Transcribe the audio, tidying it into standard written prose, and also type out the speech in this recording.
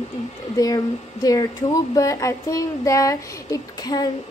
there too, but I think that it can.